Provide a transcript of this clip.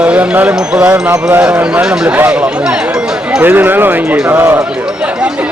வேணுனாலும் 30,000 40,000 வேணுனாலும் நம்மளை பார்க்கலாம். எதுனாலும் வாங்கிக்கலாம்.